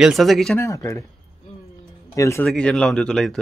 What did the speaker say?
एल्साचं kitchen आहे ना आपल्याकडे, एल्साचं किचन लावून देतो तुला इथं.